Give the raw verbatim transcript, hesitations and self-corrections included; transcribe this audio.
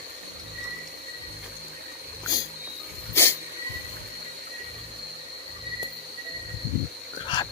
Grabe.